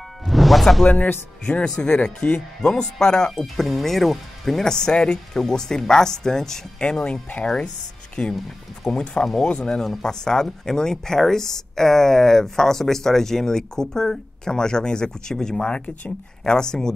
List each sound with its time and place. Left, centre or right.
0.2 s music: centre
1.6 s speech: left
3.3 s speech: centre
4.6 s speech: centre
9.8 s speech: centre